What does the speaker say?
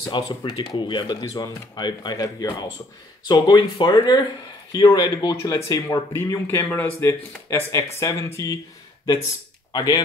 It's also pretty cool, yeah, but this one I have here also. So going further, here I go to, let's say, more premium cameras, the SX70, that's again